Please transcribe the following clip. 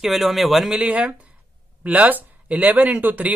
की वैल्यू हमें 1 मिली है, प्लस 11 इंटू 3।